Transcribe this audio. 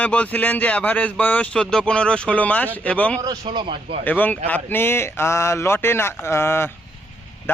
বলছিলেন যে অ্যাভারেজ বয়স 14, 15, 16 মাস এবং 15, 16 মাস বয়স এবং আপনি লটে না।